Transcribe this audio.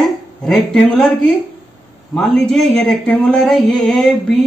Rectangular की। मान लीजिए ये रेक्टेंगुलर है, ये ए बी।